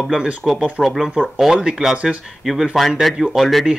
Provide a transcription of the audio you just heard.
Scope of problem for all the classes, you will find that you already